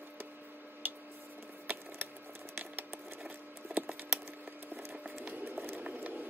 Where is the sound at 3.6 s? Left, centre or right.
Right.